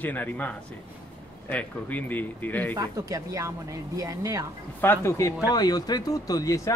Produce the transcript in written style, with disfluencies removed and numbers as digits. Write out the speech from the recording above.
Rimase. Ecco, quindi direi il fatto che abbiamo nel DNA. Il fatto che poi oltretutto gli esami.